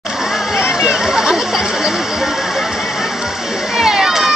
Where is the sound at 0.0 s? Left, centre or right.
Centre.